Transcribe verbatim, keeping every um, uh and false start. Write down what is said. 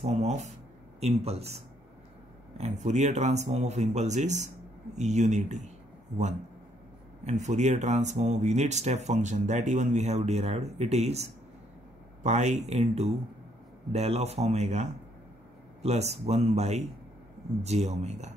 Of impulse, and Fourier transform of impulse is unity one, and Fourier transform of unit step function, that even we have derived, it is pi into del of omega plus one by j omega.